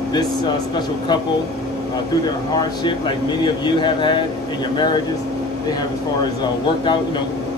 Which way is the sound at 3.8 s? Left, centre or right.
Centre.